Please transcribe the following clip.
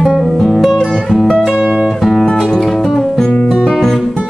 (no speech)